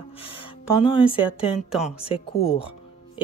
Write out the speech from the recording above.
Pendant un certain temps, c'est court.